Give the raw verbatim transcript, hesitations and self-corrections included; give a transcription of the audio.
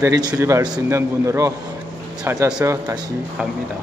들이 출입할 수 있는 문으로 찾아서 다시 갑니다.